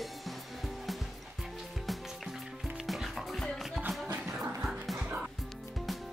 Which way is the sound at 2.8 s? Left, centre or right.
Centre.